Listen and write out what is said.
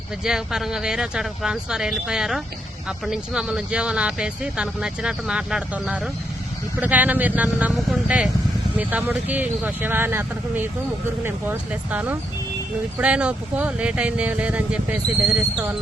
ఉద్యోగపరంగా వేరే చోటకు ట్రాన్స్ఫర్ వెళ్ళిపోయారో అప్పటి నుంచి మమ్మల్ని ఉద్యోగం ఆపేసి తనకు నచ్చినట్టు మాట్లాడుతున్నారు. ఇప్పటికైనా మీరు నన్ను నమ్ముకుంటే మీ తమ్ముడికి, ఇంకో శివ అనే అతనికి, మీకు ముగ్గురికి నేను పోస్టులు ఇస్తాను. నువ్వు ఇప్పుడైనా ఒప్పుకో, లేట్ అయింది ఏం లేదని చెప్పేసి బెదిరిస్తూ ఉన్నారు.